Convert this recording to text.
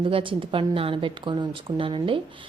ముందుగా చింతపండు నానబెట్టుకొని ఉంచుకున్నానండి.